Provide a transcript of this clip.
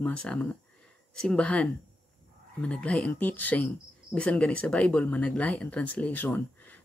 Sa mga simbahan. Managlahi ang teaching. Bisan gani sa Bible, managlahi ang translation.